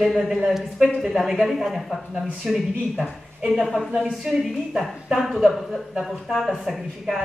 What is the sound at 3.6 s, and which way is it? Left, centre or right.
Speech, centre.